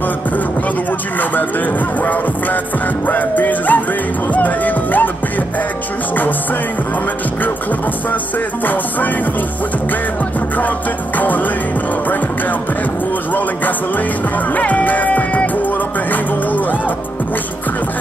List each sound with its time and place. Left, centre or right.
3.1 s music: left
4.3 s speech: left
11.1 s music: left
14.5 s music: left